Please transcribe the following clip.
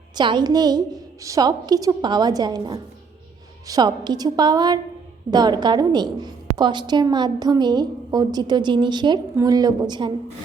চাইলেই সব কিছু পাওয়া যায় না, সব কিছু পাওয়ার দরকারও নেই। কষ্টের মাধ্যমে অর্জিত জিনিসের মূল্য বোঝান।